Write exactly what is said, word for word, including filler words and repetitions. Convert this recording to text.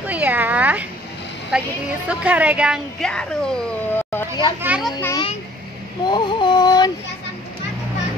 Ya, lagi di Sukaregang Garut. Lihat nih. Muhun.